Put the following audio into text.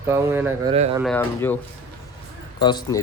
તો હું એના ઘરે અને આમ જો કસની.